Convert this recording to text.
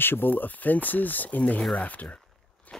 Offenses in the hereafter.